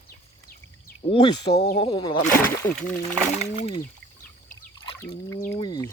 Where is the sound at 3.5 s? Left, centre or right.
Left.